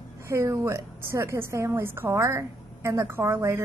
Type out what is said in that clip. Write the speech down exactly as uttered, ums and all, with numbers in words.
who took his family's car, and the car later